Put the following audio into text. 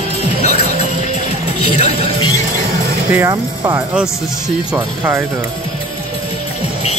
227转开的。